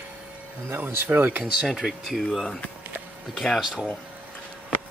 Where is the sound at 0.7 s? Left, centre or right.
Right.